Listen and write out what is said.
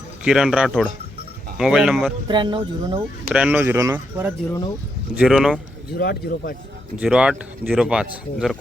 Kiran Rathod. Mobile number? 9309. 9309. परत 09. 09. 0805. 0805. जर.